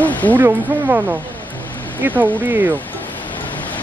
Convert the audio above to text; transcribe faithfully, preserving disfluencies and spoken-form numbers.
오리 엄청 많아. 이게 다 오리예요.